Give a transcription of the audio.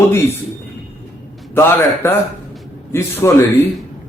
মোদি তার একটা ইসকনেরই।